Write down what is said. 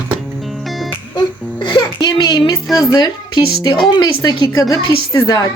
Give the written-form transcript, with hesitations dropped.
Yemeğimiz hazır. Pişti. 15 dakikada pişti zaten.